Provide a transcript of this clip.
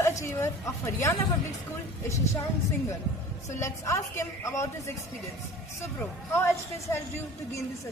Achiever of Haryana Public School is Shashank Singhal. So let's ask him about his experience. So bro, how HPS helped you to gain this